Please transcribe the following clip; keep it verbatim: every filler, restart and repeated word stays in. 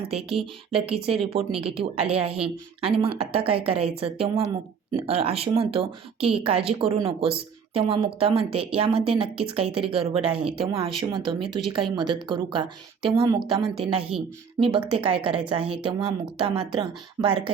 की लकीचे report negative आले आहे आणि मग आता काय करायचं? तेव्हा मुक आशू म्हणतो की काळजी करू नकोस. तेव्हा मुक्ता म्हणते, यामध्ये नक्कीच काहीतरी गडबड आहे. तेव्हा आशू म्हणतो, मी तुझी काही मदत करू का? तेव्हा मुक्ता म्हणते, नाही, मी बघते काय करायचं आहे. तेव्हा मुक्ता मात्र बारकाई.